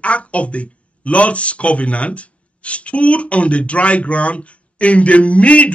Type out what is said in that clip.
Ark of the Lord's covenant stood on the dry ground in the middle.